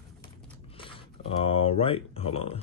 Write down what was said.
All right, hold on.